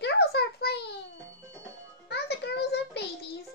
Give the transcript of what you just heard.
Girls are playing! All the girls are babies.